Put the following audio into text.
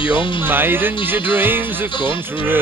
Young maidens, your dreams have come true.